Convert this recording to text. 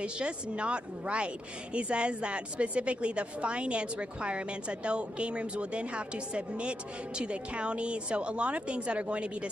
Is just not right. He says that specifically the finance requirements that the game rooms will then have to submit to the county. So a lot of things that are going to be